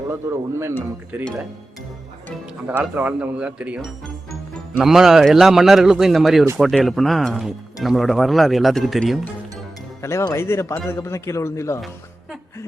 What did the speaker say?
எவ்வளோ தூரம் உண்மைன்னு நமக்கு தெரியல. அந்த காலத்தில் வாழ்ந்தவங்களுக்கு தான் தெரியும். நம்ம எல்லா மன்னர்களுக்கும் இந்த மாதிரி ஒரு கோட்டை எழுப்புனா நம்மளோட வரலாறு எல்லாத்துக்கும் தெரியும். தலைவா, வைத்தியரை பார்த்ததுக்கப்புறம் தான் கீழே விழுந்தீங்களோ?